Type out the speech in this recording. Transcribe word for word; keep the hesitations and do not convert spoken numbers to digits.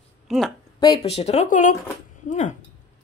Nou, peper zit er ook al op. Nou.